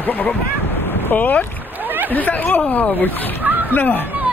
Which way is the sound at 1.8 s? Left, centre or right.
Right.